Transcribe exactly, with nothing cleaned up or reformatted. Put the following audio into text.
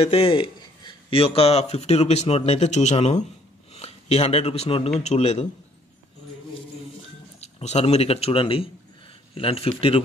అయితే ఈ యొక్క ఫిఫ్టీ రూపీస్ నోట్ని అయితే చూశాను, ఈ హండ్రెడ్ రూపీస్ నోట్ని కూడా చూడలేదు. ఒకసారి మీరు ఇక్కడ చూడండి, ఇలాంటి ఫిఫ్టీ రూపీస్.